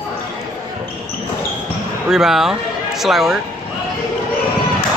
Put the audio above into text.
Rebound. Sloward.